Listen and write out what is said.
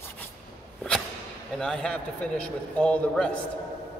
And I have to finish with all the rest.